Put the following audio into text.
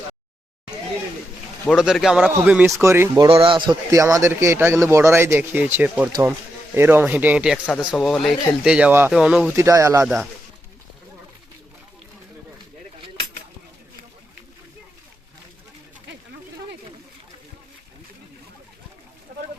বড়দেরকে আমরা খুবই মিস করি। বড়রা সত্যি আমাদেরকে এটা কিন্তু বড়রাই দেখিয়েছে প্রথম, এরকম হেঁটে হেঁটে একসাথে সব হলে খেলতে যাওয়া, তো অনুভূতিটাই আলাদা।